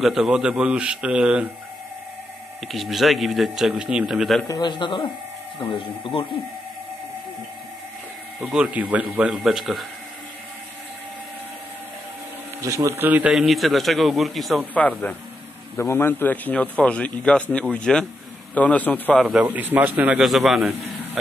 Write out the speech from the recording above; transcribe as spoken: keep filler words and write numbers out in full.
To wodę, bo już yy, jakieś brzegi widać czegoś, nie wiem, tam wiaderko leży na dole? Co tam leży? Ogórki? Ogórki w, w, w beczkach. Żeśmy odkryli tajemnicę, dlaczego ogórki są twarde. Do momentu, jak się nie otworzy i gaz nie ujdzie, to one są twarde i smaczne, nagazowane. A